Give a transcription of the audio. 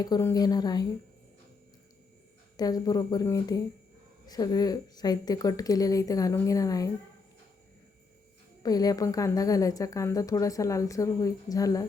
करून घेणार आहे. त्याचबरोबर मी इथे सगळे साहित्य कट केलेले इथे घालून घेणार आहे. पहिले आपण कांदा घालायचा. कांदा थोडासा लालसर झाला.